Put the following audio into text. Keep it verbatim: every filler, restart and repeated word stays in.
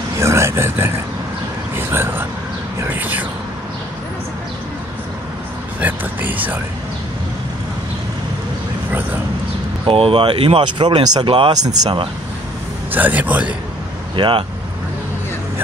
I ona je bez mene izlazila i lično. Sve potpisali. I prodali. Ovaj, imaš problem sa glasnicama. Sad je bolje. Ja.